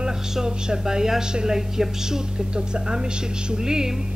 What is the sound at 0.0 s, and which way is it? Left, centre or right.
A woman's voice, centre.